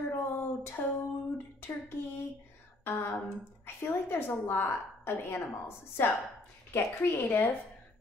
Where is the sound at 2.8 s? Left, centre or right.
Left.